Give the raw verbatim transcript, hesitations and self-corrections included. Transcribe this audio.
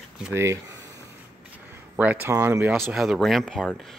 The rattan, and we also have the Rampart.